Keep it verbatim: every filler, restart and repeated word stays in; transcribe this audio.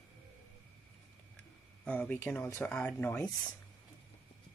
Uh, we can also add noise.